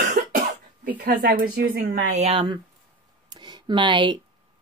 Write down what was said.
Because I was using my